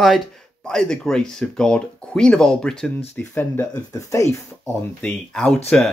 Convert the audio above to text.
By the grace of God, Queen of all Britons, Defender of the Faith on the outer.